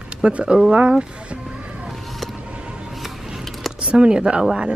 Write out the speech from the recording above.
With Olaf. So many of the Aladdin.